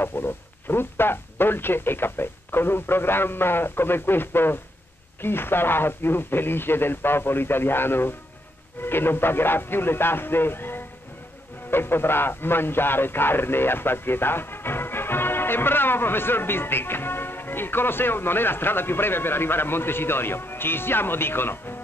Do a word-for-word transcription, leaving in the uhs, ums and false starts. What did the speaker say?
Popolo, frutta, dolce e caffè. Con un programma come questo, chi sarà più felice del popolo italiano che non pagherà più le tasse e potrà mangiare carne a sazietà? E bravo professor Bistecca! Il Colosseo non è la strada più breve per arrivare a Montecitorio. Ci siamo, dicono.